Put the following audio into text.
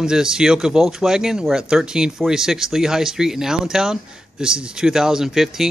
To Ciocca Volkswagen. We're at 1346 Lehigh Street in Allentown. This is 2015